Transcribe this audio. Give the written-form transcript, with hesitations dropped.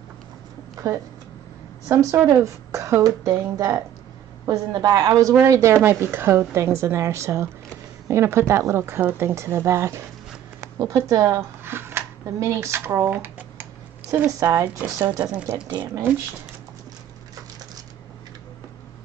Put some sort of code thing that was in the back. I was worried there might be code things in there, so I'm going to put that little code thing to the back. We'll put the mini scroll to the side just so it doesn't get damaged.